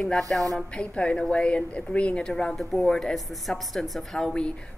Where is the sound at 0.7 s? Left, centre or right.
Centre.